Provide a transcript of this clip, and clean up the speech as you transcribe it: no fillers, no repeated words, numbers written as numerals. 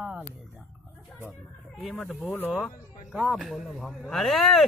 ले जा। ये मत बोलो। का बोलब हम? अरे।